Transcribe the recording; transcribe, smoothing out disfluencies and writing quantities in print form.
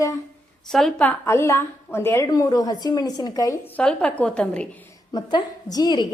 ಸ್ವಲ್ಪ ಅಲ್ಲ, ಒಂದು 2-3 ಹಸಿಮೆಣಸಿನಕಾಯಿ, ಸ್ವಲ್ಪ ಕೊತ್ತಂಬರಿ ಮತ್ತು ಜೀರಿಗೆ.